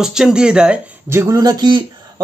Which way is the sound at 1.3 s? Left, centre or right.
Right.